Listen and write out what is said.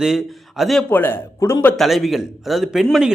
அதே போல் குடும்ப தலைவிகள், அதாவது பெண்மணிகள்.